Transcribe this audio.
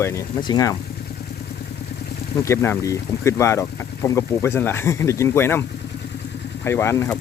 วยนี่มันสิงาม มันเก็บน้ำดี ผมคิดว่าดอก ผมก็ปลูกไปซั่นล่ะ ได้กินกล้วยนำ ไผ่หวานนะครับ